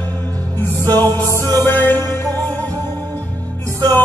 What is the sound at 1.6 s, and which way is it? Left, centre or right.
Music, left.